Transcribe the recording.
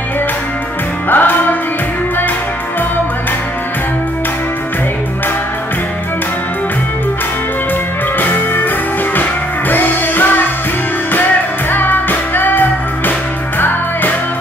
'Cause you ain't woman enough to take my man. Women like you, they're dime a dozen. You can buy 'em.